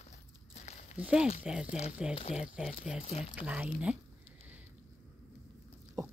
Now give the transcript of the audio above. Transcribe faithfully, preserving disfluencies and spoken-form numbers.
Sehr, sehr, sehr, sehr, sehr, sehr, sehr, sehr kleine.